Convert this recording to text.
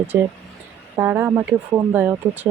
যে তারা আমাকে ফোন দেয়, অথচ।